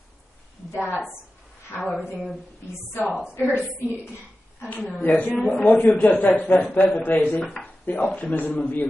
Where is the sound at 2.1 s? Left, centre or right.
Centre.